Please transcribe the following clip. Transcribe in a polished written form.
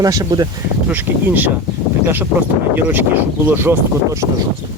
Наша буде трошки інша, така, що просто на дірочки, щоб було жорстко, точно жорстко.